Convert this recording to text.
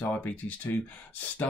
Diabetes 2.